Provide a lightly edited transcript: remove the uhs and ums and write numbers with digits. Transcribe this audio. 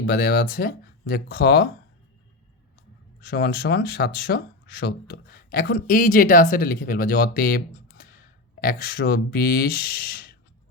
বা দেওয়া আছে যে খ সমান সমান 770। এখন এই যেটা আছে এটা লিখে ফেলবা যে অতএব 120।